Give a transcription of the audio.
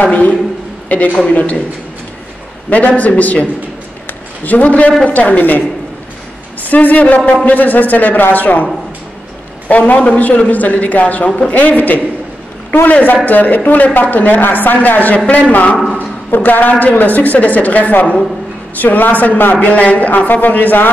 Familles et des communautés. Mesdames et messieurs, je voudrais pour terminer saisir l'opportunité de cette célébration au nom de Monsieur le ministre de l'Éducation pour inviter tous les acteurs et tous les partenaires à s'engager pleinement pour garantir le succès de cette réforme sur l'enseignement bilingue en favorisant.